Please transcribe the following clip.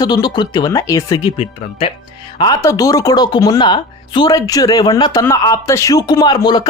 ಇಂಥದೊಂದು ಕೃತ್ಯವನ್ನ ಎಸಗಿ ಬಿಟ್ರಂತೆ. ಆತ ದೂರು ಕೊಡೋಕು ಮುನ್ನ ಸೂರಜ್ ರೇವಣ್ಣ ತನ್ನ ಆಪ್ತ ಶಿವಕುಮಾರ್ ಮೂಲಕ